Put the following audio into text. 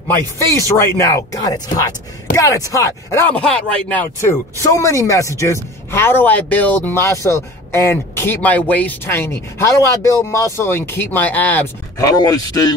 My face right now. God, it's hot. God, it's hot. And I'm hot right now too. So many messages. How do I build muscle and keep my waist tiny? How do I build muscle and keep my abs? How do I stay